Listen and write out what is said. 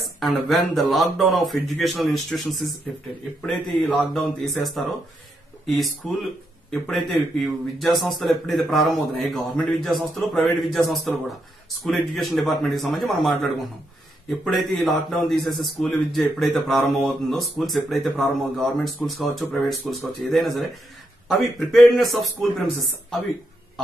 And when the lockdown of educational institutions is lifted, ఎప్పుడైతే ఈ lockdown తీసేస్తారో, ఈ school ఎప్పుడైతే ఈ విద్యా సంస్థలు ఎప్పుడైతే ప్రారంభమవుతున్నాయి, గవర్నమెంట్ విద్యా సంస్థలు, ప్రైవేట్ విద్యా సంస్థలు కూడా, school education department కి సంబంధించి మనం మాట్లాడుకుంటున్నాం. ఎప్పుడైతే ఈ లాక్డౌన్ తీసేసి స్కూల్ విద్య ఎప్పుడైతే ప్రారంభమవుతుందో, స్కూల్స్ ఎప్పుడైతే ప్రారంభం, గవర్నమెంట్ స్కూల్స్ కావచ్చు, ప్రైవేట్ స్కూల్స్ కావచ్చు, ఏదైనా సరే, అవి preparedness of school premises, అవి.